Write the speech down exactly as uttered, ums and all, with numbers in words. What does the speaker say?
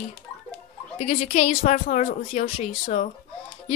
Because you can't use fire flowers with Yoshi, so.